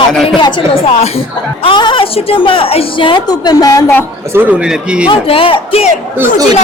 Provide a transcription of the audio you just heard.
ကလေးလေးကချစ်လို့စားအာရှူတင်မအရန်သူပမန်းတော့ အစိုးတုံလေးနဲ့ပြေး ဟုတ်တယ်ပြည့်သူ့ကြည့်။